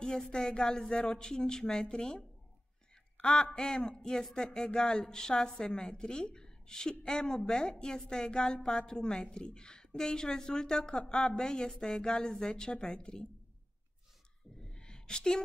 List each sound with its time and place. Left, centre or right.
0.0 s a woman's voice: centre
3.5 s a woman's voice: centre
14.6 s a sound: centre